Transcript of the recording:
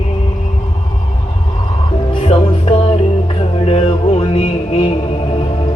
संस्कार घडवूनी.